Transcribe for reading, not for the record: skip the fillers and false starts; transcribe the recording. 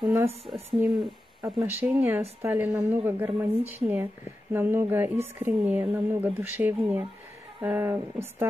У нас с ним отношения стали намного гармоничнее, намного искреннее, намного душевнее.